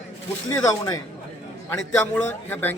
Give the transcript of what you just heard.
पुसली जाऊ नये आणि त्यामुळं ह्या बँक.